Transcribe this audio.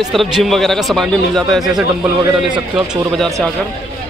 इस तरफ जिम वगैरह का सामान भी मिल जाता है, ऐसे ऐसे डंबल वगैरह ले सकते हो आप चोर बाज़ार से आकर।